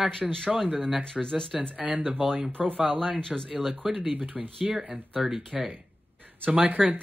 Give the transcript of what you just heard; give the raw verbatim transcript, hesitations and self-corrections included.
Action showing that the next resistance and the volume profile line shows illiquidity between here and thirty K. So my current